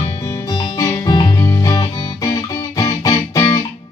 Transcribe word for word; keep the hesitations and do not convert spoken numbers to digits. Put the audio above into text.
(no speech)